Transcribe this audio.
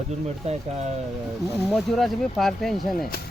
मजूर मिळत आहे का? मजुराचं बी फार टेन्शन आहे.